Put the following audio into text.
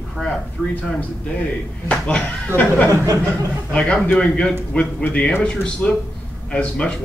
Crap 3 times a day. Like I'm doing good with the amateur slip. As much.